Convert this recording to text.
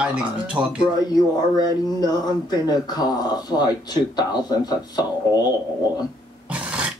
Niggas be talking. Bro, you already know I'm finna cop. Like 2000s, that's so old.